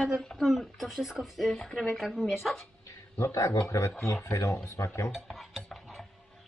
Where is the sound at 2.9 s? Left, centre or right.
Left.